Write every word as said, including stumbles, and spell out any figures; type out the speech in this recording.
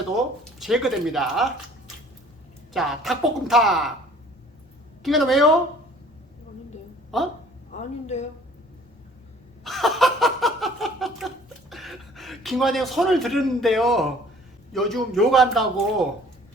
도 제거됩니다. 자, 닭볶음탕. 김과장 왜요? 아닌데요. 어? 아닌데요. 김과장 손을 들었는데요. 요즘 요가한다고.